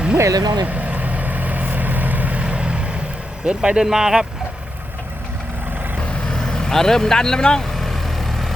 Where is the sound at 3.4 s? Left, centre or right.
Right.